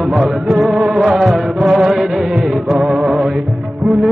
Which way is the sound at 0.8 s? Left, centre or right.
Centre.